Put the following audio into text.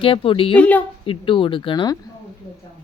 പൊടിയും ഇട്ട് കൊടുക്കണം.